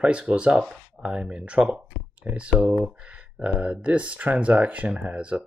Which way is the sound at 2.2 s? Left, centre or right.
Right.